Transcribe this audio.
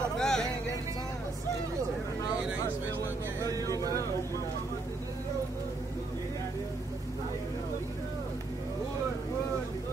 Gang every time. It ain't switched up yet.